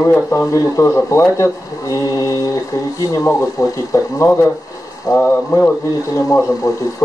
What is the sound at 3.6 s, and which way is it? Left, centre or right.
Speech, left.